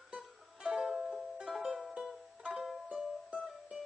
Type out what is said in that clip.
(no speech)